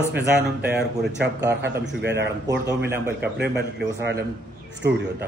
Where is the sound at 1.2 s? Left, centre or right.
Right.